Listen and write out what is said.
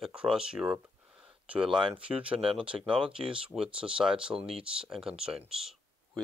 Across Europe to align future nanotechnologies with societal needs and concerns. We